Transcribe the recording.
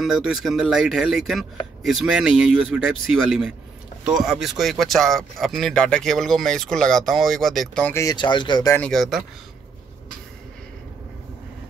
अंदर तो इसके अंदर लाइट है, लेकिन इसमें नहीं है USB type C वाली में। तो अब इसको एक बार अपनी डाटा केबल को मैं इसको लगाता हूँ और एक बार देखता हूँ कि ये चार्ज करता है नहीं करता।